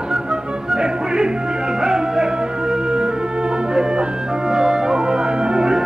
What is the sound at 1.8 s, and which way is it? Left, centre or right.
Music, centre.